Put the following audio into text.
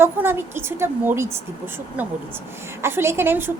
তখন আমি কিছুটা মরিচ দিব, শুকনো মরিচ। আসলে এখানে আমি শুকনো